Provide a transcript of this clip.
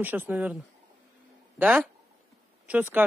Сейчас, наверное. Да? Что скажешь?